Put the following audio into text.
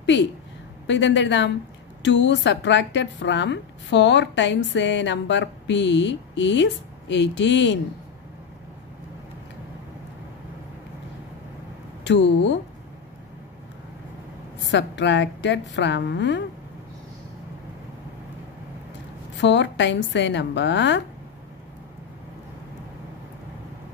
P. അപ്പോൾ ഇതെന്തെഴുതാം? 2 subtracted from 4 times a number P is 18. 2 subtracted from 4 times a number.